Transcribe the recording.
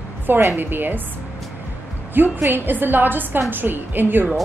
for MBBS. Ukraine is the largest country in Europe.